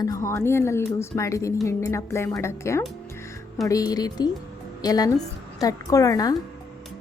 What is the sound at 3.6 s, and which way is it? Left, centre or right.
Speech, centre.